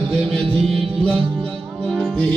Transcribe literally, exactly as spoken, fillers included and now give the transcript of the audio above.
Demedim lan.